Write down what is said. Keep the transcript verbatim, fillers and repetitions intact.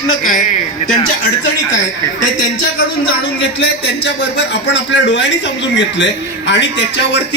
काय, त्यांच्या अडचणी काय, ते त्यांच्याकडून जाणून घेतलंय, त्यांच्याबरोबर आपण आपल्या डोळ्यांनी समजून घेतलंय आणि त्याच्यावरती.